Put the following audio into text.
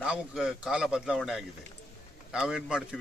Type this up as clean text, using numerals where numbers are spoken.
ನಾವು ಕಾಲ ಬದಲಾವಣೆ ಆಗಿದೆ, ನಾವೇನು ಮಾಡ್ತೀವಿ?